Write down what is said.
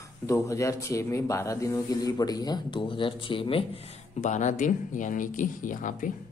2006 में 12 दिनों के लिए बढ़ी है। 2006 में 12 दिन, यानी कि यहाँ पे।